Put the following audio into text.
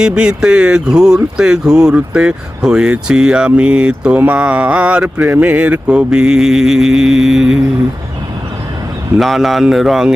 পৃথিবীতে ঘুরতে ঘুরতে হয়েছি আমি তোমার প্রেমের কবি। নানান রঙ।